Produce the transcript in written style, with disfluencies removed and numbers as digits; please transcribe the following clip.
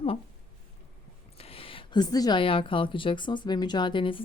Ama hızlıca ayağa kalkacaksınız ve mücadelenizi